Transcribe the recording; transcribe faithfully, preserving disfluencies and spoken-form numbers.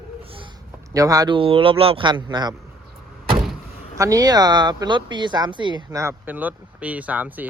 เดี๋ยวพาดูรอบๆคันนะครับ คันนี้เอ่อเป็นรถปี สามสิบสี่ นะครับ เป็นรถปี สามสิบสี่